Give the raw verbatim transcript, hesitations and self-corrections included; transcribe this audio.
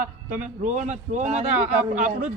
તમે રોવો મત, રોવો મત. આ- આ- આપણું જ.